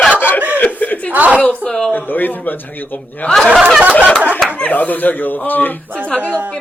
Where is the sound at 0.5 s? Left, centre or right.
Left.